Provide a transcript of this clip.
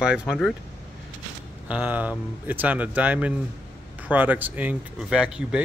500. It's on a Diamond Products Inc. VacuBase.